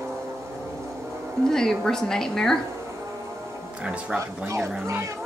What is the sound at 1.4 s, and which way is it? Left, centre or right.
A woman's voice, centre.